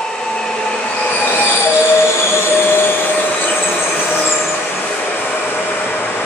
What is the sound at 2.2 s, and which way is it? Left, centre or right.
Train, left.